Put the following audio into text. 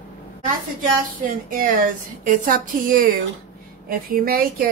My suggestion is, it's up to you. If you make it.